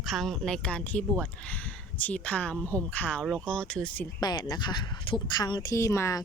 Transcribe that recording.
ครั้งในการที่บวชชีพราหมณ์ห่มขาวแล้วก็ถือศีลแปดนะคะ ทุกครั้งที่มา